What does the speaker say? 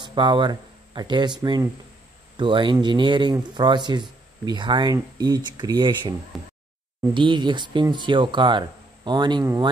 Horsepower, a testament to the engineering process behind each creation. In these expensive cars, owning one.